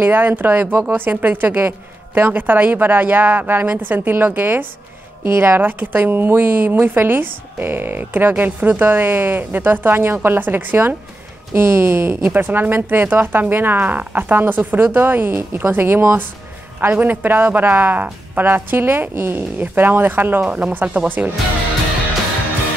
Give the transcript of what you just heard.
Dentro de poco siempre he dicho que tengo que estar ahí para ya realmente sentir lo que es y la verdad es que estoy muy, muy feliz. Creo que el fruto de todos estos años con la selección y personalmente de todas también ha estado dando su fruto y conseguimos algo inesperado para Chile y esperamos dejarlo lo más alto posible.